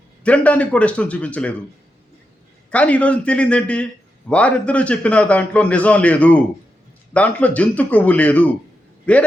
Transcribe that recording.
తినడానికి కూడా ఇష్టం చూపించలేదు. కానీ ఈరోజు తెలియదేంటి? వారిద్దరూ చెప్పిన దాంట్లో నిజం లేదు, దాంట్లో జంతు కొవ్వు లేదు, వేరే.